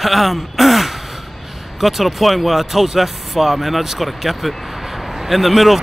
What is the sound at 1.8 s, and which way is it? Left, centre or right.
Speech, centre.